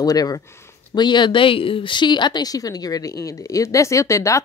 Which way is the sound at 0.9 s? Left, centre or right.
Left.